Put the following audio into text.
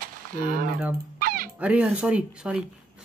ये मेरा, अरे यार सॉरी सॉरी।